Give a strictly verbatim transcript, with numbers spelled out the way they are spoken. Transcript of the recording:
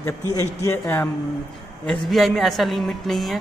जबकि H D S B I में ऐसा लिमिट नहीं है।